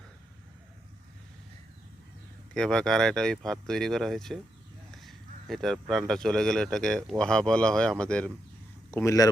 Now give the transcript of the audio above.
কে বা কারা এটা ওই ফাঁদ তৈরি করা হয়েছে। এটার প্রাণটা চলে গেলে এটাকে ওয়াহা বলা হয় আমাদের কুমিল্লার।